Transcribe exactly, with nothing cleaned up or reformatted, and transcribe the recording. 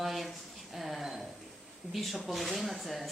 Більша половина, це.